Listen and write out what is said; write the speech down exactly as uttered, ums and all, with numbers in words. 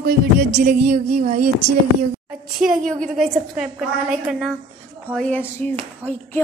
कोई वीडियो अच्छी लगी होगी भाई, अच्छी लगी होगी, अच्छी लगी होगी तो गाइस सब्सक्राइब करना, लाइक करना। भाई ऐसी भाई क्या।